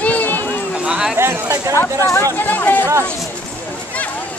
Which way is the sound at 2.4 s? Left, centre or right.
Left.